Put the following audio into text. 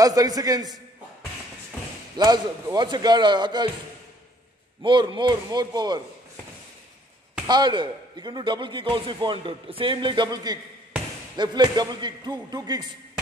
Last 30 seconds. Last, watch your guard, Akash. More, more, more power. Hard. You can do double kick also if you want to. Same leg double kick. Left leg double kick. Two kicks.